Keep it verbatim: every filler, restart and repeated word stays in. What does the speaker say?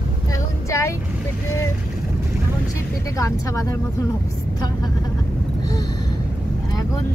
এখন যাই, পেটে এখন সেই পেটে গামছা বাঁধার মতন অবস্থা এখন।